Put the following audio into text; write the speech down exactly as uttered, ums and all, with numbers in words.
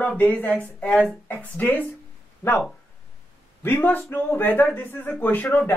Of days x as x days. Now we must know whether this is a question of